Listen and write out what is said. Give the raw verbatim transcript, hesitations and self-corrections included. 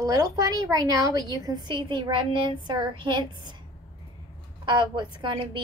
A little funny right now, but you can see the remnants or hints of what's going to be.